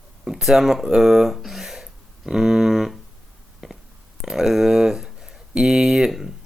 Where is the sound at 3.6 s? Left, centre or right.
Centre.